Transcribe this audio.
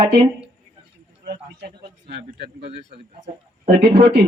13। তাহলে B14।